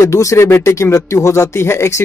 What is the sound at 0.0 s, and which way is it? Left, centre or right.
Speech, left.